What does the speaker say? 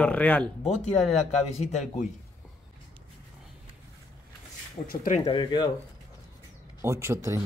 Real. Vos tirale la cabecita al cuy. 8.30 había quedado. 8.30.